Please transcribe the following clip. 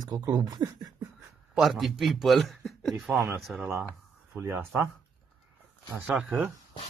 Disco Club. Party people. E foame o țără la fulia asta. Așa că.